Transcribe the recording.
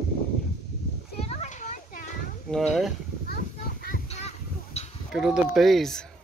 Should I run down? No. I'll stop at that point. Got all the bees.